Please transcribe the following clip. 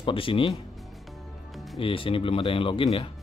Di sini. Di sini belum ada yang login ya.